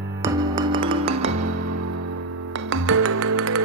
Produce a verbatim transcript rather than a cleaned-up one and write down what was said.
(no speech)